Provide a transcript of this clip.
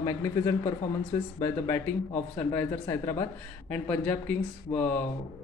Magnificent performances by the batting of Sunrisers Hyderabad and Punjab Kings.